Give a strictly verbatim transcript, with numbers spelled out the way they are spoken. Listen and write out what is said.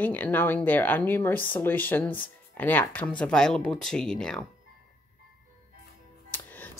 And knowing there are numerous solutions and outcomes available to you now.